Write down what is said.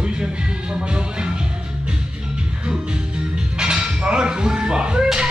Weekend kurwa majowy. A kurwa!